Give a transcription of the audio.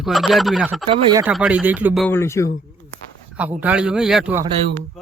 વાર ગ્યાદવી નાખે તમે હેઠા પાડી દે એટલું બવલું છે. આખું ઢાળ્યું ભાઈ હેઠું આખડે આવ્યું.